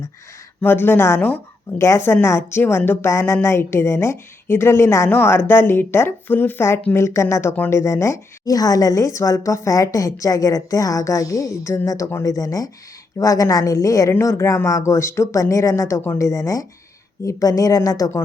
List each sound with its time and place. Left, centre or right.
0.6 s speech: left
14.1 s speech: left